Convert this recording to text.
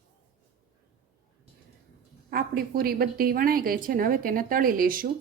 આપણી પૂરી બધી વણાઈ ગઈ છે ને હવે તેને તળી લઈશું.